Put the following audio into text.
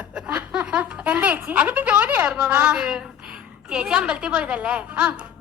എന്താ ചേച്ചി? അകത്ത് ജോലിയായിരുന്നോ നിനക്ക്? ചേച്ചി അമ്പലത്തിൽ പോയതല്ലേ? ആ.